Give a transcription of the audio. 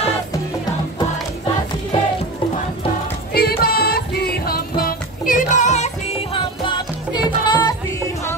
Ibasi hamba, ibasi hamba, ibasi.